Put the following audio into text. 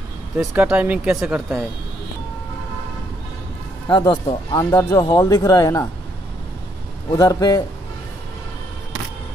तो इसका टाइमिंग कैसे करता है? हाँ दोस्तों, अंदर जो हॉल दिख रहा है ना, उधर पे।